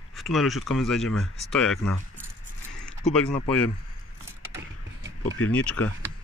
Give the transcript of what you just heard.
W tunelu środkowym znajdziemy stojak na kubek z napojem, popielniczkę.